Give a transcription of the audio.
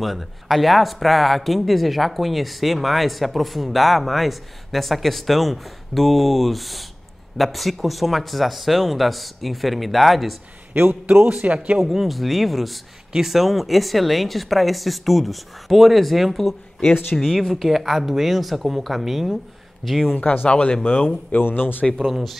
Humana. Aliás, para quem desejar conhecer mais, se aprofundar mais nessa questão da psicossomatização das enfermidades, eu trouxe aqui alguns livros que são excelentes para esses estudos. Por exemplo, este livro que é A Doença como Caminho, de um casal alemão, eu não sei pronunciar.